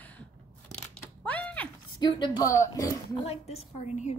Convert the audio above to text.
Scoot the butt. I like this part in here.